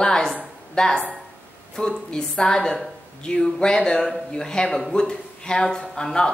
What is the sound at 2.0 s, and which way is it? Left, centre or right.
Speech, centre.